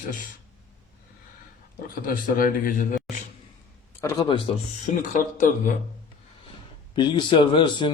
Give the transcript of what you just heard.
Arkadaşlar, hayırlı geceler. Arkadaşlar, Sony kartlarda bilgisayar versiyonu.